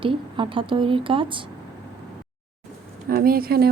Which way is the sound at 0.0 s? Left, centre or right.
Right.